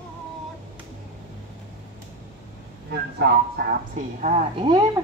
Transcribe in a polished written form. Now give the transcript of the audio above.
1 2 3 4 5เอ๊ะมัน